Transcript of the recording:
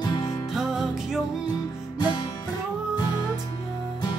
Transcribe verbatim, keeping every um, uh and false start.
ថាខ្ញុំនឹករាល់ថ្ងៃ។